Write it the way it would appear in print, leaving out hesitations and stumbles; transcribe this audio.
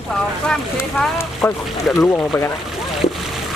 สองสามสี่ครับ ก็เดี๋ยวล่วงลงไปกันนะ